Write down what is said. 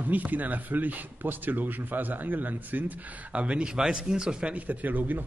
Nicht in einer völlig posttheologischen Phase angelangt sind, aber wenn ich weiß, insofern ich der Theologie noch